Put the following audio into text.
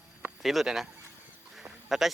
สีหลุดเลยนะ แล้วก็